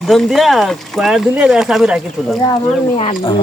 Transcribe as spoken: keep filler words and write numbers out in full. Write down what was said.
দম দিয়া কয়া দিলে আমি রাখি তুলাম। আমার মেয়ে।